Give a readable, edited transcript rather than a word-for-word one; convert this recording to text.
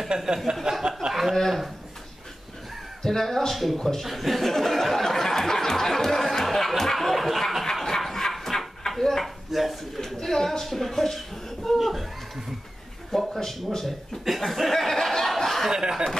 Did I ask you a question? Yes, you did. Did I ask him a question? What question was it?